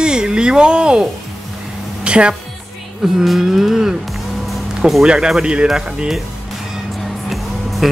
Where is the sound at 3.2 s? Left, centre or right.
Centre.